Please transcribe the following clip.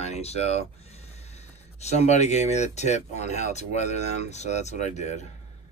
So somebody gave me the tip on how to weather them, so that's what I did.